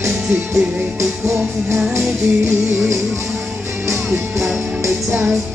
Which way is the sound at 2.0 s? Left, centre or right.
Right.